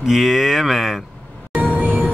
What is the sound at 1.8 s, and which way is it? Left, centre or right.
Music, right.